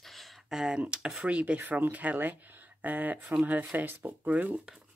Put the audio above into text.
A freebie from Kelly, from her Facebook group.